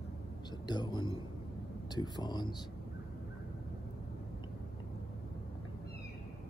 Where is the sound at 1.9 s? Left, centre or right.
Centre.